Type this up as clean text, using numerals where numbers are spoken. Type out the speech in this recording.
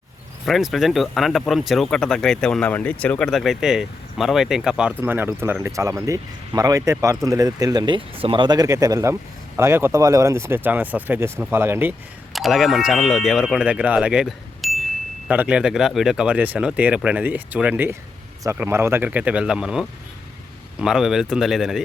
Friends, present Anantapuram చెరువుకట్ట దగ్గర అయితే ఉన్నామండి. చెరువుకట్ట దగ్గర అయితే మరవ అయితే ఇంకా పారుతుందని అడుగుతున్నారండి చాలామంది. మరవ అయితే పారుతుందో లేదో తెలియదండి. సో మరవ దగ్గరికి అయితే వెళ్దాం. అలాగే కొత్త వాళ్ళు ఎవరైనా చూస్తుంటే ఛానల్ సబ్స్క్రైబ్ చేసుకుని ఫాలో అవ్వండి. అలాగే మన ఛానల్లో దేవరకొండ దగ్గర అలాగే తడకలేరు దగ్గర వీడియో కవర్ చేశాను, తేరు ఎప్పుడనేది చూడండి. సో అక్కడ మరవ దగ్గరికి అయితే వెళ్దాం మనము, మరవ వెళ్తుందా లేదనేది.